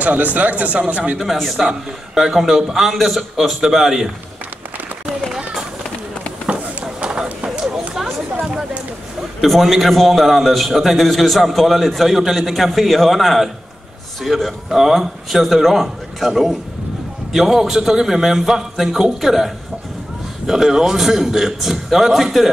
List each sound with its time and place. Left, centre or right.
0.0 s speech: right
1.2 s a man's voice: centre
6.8 s run: right
9.4 s a man's voice: centre